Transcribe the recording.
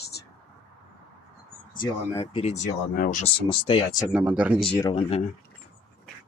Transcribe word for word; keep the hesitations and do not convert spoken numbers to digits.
Сделанная, переделанная, уже самостоятельно модернизированная.